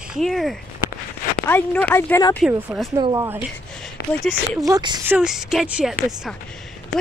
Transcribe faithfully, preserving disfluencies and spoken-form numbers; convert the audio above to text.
Here. I know I've been up here before, that's not a lie. Like this, it looks so sketchy at this time.